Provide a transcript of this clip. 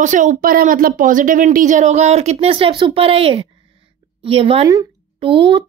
से ऊपर है मतलब पॉजिटिव इंटीजर होगा। और कितने स्टेप्स ऊपर है ये 1 2।